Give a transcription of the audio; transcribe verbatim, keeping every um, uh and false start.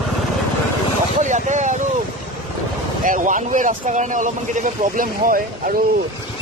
অকল ইয়াতে আৰু ওৱান ৱে ৰাস্তাৰ কাৰণে অলপমান কেতিয়াবা প্ৰব্লেম হয় আৰু।